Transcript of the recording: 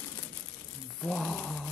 Wow.